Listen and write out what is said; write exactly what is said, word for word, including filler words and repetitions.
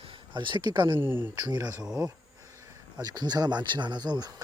아주 새끼 까는 중이라서 아직 군사가 많지는 않아서.